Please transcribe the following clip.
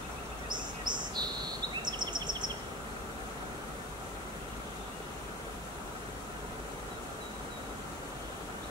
(no speech)